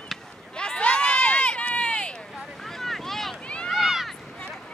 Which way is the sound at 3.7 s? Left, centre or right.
Centre.